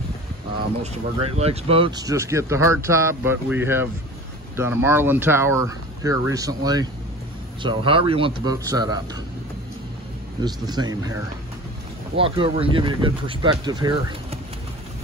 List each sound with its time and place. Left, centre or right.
1.2 s speech: right
10.4 s speech: centre
12.2 s speech: centre